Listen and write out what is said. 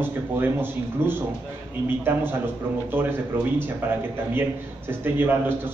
Que podemos incluso invitamos a los promotores de provincia para que también se estén llevando estos.